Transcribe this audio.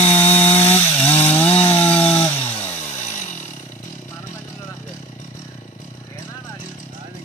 (no speech)